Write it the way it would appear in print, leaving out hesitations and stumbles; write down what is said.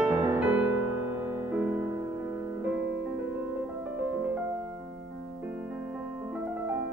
(no speech)